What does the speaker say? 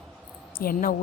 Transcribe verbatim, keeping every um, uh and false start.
எண்ணெய்.